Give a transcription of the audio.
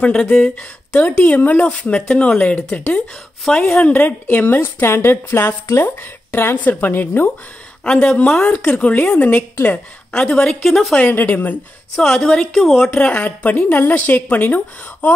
பண்ணுறது? 30 ml of மெத்தனாலை எடுத்துகிட்டு 500 ml standard ஃப்ளாஸ்கில் transfer பண்ணிடணும். அந்த மார்க் இருக்கும் இல்லையா அந்த நெக்கில், அது வரைக்கும் தான் 500 ml. So அது வரைக்கும் வாட்டரை ஆட் பண்ணி நல்லா ஷேக் பண்ணிடணும்.